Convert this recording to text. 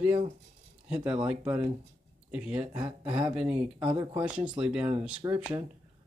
Video, hit that like button. If you have any other questions, leave down in the description.